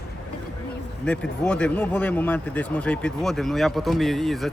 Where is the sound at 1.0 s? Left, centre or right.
Centre.